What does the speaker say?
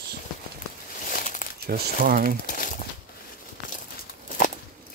Just fine.